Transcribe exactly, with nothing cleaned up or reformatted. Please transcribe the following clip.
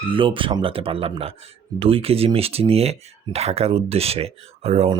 লোভ সামলাতে পারলাম না, দুই কেজি মিষ্টি নিয়ে ঢাকার উদ্দেশ্যে রওনা।